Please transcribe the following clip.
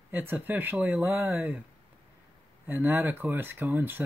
It's officially live. And that, of course, coincides.